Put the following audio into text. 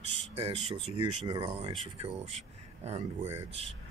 Sort of using their eyes, of course, and words.